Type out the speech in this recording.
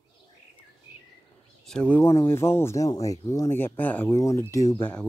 So we want to evolve, don't we? We want to get better. We want to do better.